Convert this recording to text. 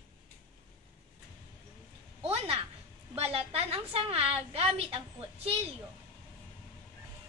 Una, balatan ang sanga gamit ang kutsilyo.